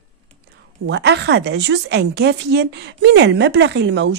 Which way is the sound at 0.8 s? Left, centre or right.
Right.